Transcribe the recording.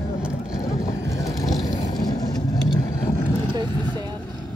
There's the sand.